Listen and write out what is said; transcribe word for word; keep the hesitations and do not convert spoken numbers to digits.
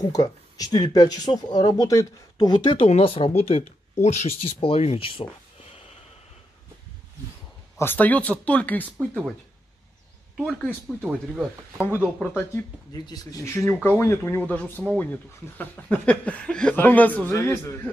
Хука четыре-пять часов работает, то вот это у нас работает от шести с половиной часов. Остается только испытывать. Только испытывать, ребят. Он выдал прототип. Еще ни у кого нет, у него даже у самого нету. А у нас уже есть.